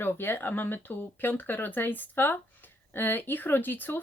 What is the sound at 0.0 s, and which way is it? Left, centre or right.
Speech, left.